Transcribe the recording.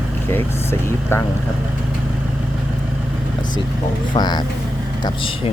เค้กสีตรังครับ มาซื้อของฝาก กับเชียง